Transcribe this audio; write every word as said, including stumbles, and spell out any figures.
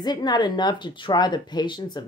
Is it not enough to try the patience of